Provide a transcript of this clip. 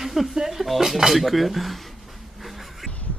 O, dziękuję. Dziękuję.